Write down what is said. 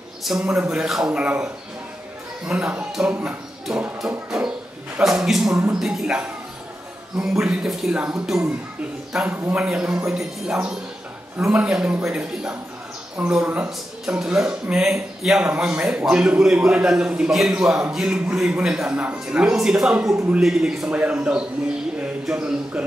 Sama mën a bëre xaw ma lan la, mën naa ko trop nag, trop trop trop, parce que gisuma lu ma tëj ci làmb, lu mbër di def ci làmb tëwul. Tànk bu ma neex dama koy teg ci làmb, lu ma neex dama koy def ci làmb. Kon loolu nag cant la, mais Yàlla mooy may quoi. Jël bu rëy bu ne daan nga ko ci mbapat. Jël, waaw, jël bu rëy bu ne daan naa ko ci làmb. Mais aussi dafa am koo tudd léegi-léegi, sama yaram daw, muy Jordan bu Kër.